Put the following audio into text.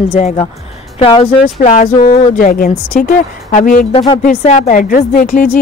मिल जाएगा। Trousers, palazzo, jeggings, ठीक है। अभी एक दफ़ा फिर से आप एड्रेस देख लीजिए।